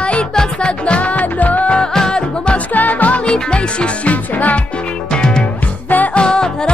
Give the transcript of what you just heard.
היית בסדנה נוער, ממש כמו לפני 60 שנה. ועוד.